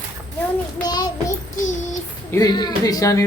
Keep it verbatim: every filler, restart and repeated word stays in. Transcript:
ഇത് ഇത് ഇഷാനി.